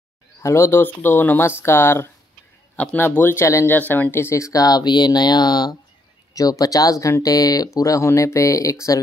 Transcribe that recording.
Hello दोस्तों, नमस्कार। अपना बुल चैलेंजर 76 का अब ये नया जो 50 घंटे पूरा होने पे एक सर्विस।